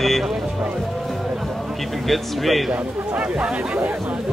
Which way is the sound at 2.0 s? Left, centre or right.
Centre.